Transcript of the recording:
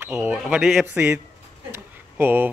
โอ้วันนี้ FC โห